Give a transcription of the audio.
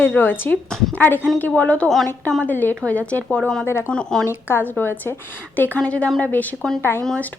রয়েছি। আর এখানে কি বলো তো, অনেকটা আমাদের লেট হয়ে যাচ্ছে, এরপরেও আমাদের এখন অনেক কাজ রয়েছে। তো এখানে যদি আমরা বেশিক্ষণ টাইম ওয়েস্ট